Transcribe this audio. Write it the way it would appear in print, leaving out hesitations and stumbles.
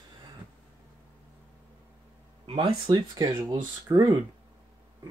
My sleep schedule is screwed.